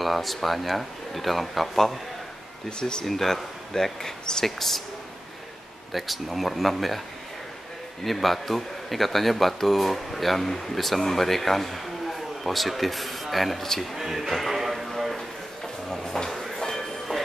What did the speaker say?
Spanya di dalam kapal. This is in that deck 6, deck nomor 6 ya. Ini batu, ini katanya batu yang bisa memberikan positive energy gitu.